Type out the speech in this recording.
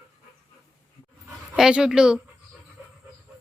ए सुटलू.